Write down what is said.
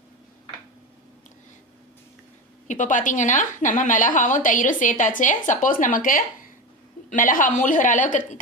இப்போ பார்த்தீங்கன்னா நம்ம மிளகாவும் தயிரும் சேர்த்தாச்சு. சப்போஸ் நமக்கு மிளகா மூழ்கிற அளவுக்கு